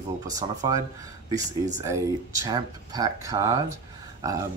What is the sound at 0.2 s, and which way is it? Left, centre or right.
Speech, centre.